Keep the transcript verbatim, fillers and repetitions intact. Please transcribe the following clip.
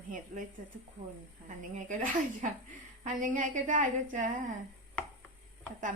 เห็ดเลยจ้ะทุกคนหั่นยังไงก็ได้จ้ะหั่นยังไงก็ได้ด้วยจ้า ตาม